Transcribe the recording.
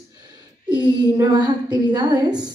y nuevas actividades.